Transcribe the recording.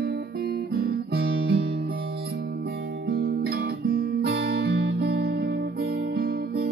(no speech)